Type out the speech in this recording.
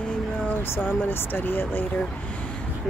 Though, so I'm going to study it later.